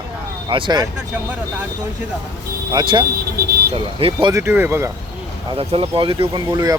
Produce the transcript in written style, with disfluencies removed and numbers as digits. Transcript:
असं आहे. तर 100 होता, आज 200 झाला. अच्छा, चला, हे पॉझिटिव्ह आहे बघा. आता चला, पॉझिटिव्ह पण बोलूया.